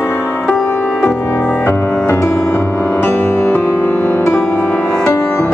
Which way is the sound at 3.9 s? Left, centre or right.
Left.